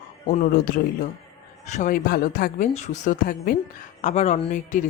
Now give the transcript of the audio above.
অনুরোধ রইল। সবাই ভালো থাকবেন, সুস্থ থাকবেন। আবার অন্য একটি।